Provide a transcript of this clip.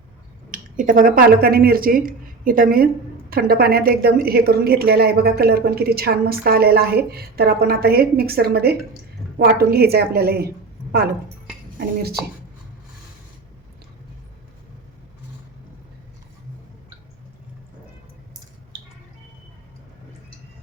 इथं बघा पालक आणि मिरची इथं मी थंड पाण्यात एकदम हे करून घेतलेलं आहे. बघा कलर पण किती छान मस्त आलेला आहे. तर आपण आता हे मिक्सरमध्ये वाटून घ्यायचं आहे आपल्याला हे पालक आणि मिरची.